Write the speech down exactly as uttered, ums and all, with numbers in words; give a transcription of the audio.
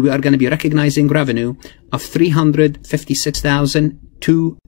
We are gonna be recognizing revenue of three hundred fifty-six thousand two